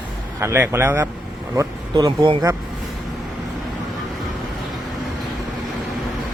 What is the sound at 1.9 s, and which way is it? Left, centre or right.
Speech, right.